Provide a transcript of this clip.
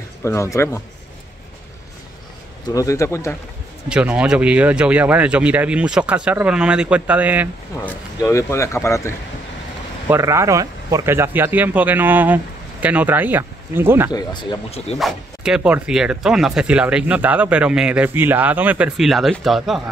Pues no entremos. ¿Tú no te diste cuenta? Yo no, yo vi, bueno, yo miré, vi muchos cacharros, pero no me di cuenta de... Bueno, yo lo vi por el escaparate. Pues raro, ¿eh? Porque ya hacía tiempo que no traía ninguna. Sí, hacía ya mucho tiempo. Que por cierto, no sé si lo habréis notado, pero me he depilado, me he perfilado y todo.